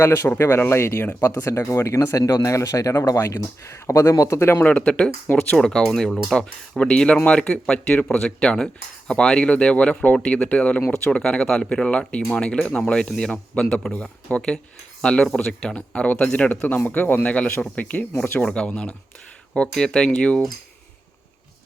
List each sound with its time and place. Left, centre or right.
0.0 s speech: left
4.4 s speech: left
4.6 s speech: left
18.4 s speech: centre